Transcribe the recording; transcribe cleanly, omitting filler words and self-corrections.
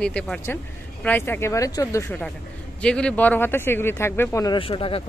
নিতে পারছেন। প্রাইস একেবারে 1400 টাকা। যেগুলি বড় হাতা সেগুলি থাকবে 1500 টাকা।